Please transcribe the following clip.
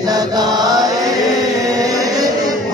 लगाए।